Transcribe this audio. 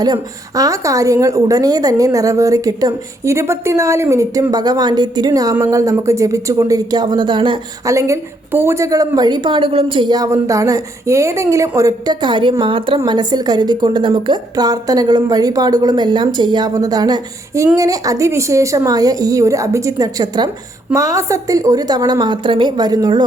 ആ കാര്യങ്ങൾ ഉടനെ തന്നെ നിറവേറി കിട്ടും. 24 മിനിറ്റും ഭഗവാന്റെ തിരുനാമങ്ങൾ നമുക്ക് ജപിച്ചുകൊണ്ടിരിക്കാവുന്നതാണ്. അല്ലെങ്കിൽ പൂജകളും വഴിപാടുകളും ചെയ്യാവുന്നതാണ്. ഏതെങ്കിലും ഒരൊറ്റ കാര്യം മാത്രം മനസ്സിൽ കരുതിക്കൊണ്ട് നമുക്ക് പ്രാർത്ഥനകളും വഴിപാടുകളും എല്ലാം ചെയ്യാവുന്നതാണ്. ഇങ്ങനെ അതിവിശേഷമായ ഈ ഒരു അഭിജിത്ത് നക്ഷത്രം മാസത്തിൽ ഒരു തവണ മാത്രമേ വരുന്നുള്ളൂ.